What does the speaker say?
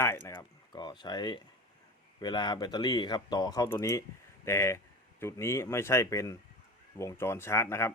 นะครับ ก็ใช้ เวลาแบตเตอรี่ครับต่อเข้าตัวนี้ แต่จุดนี้ไม่ใช่เป็น วงจรชาร์จนะครับ